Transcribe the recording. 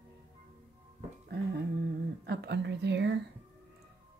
Up under there.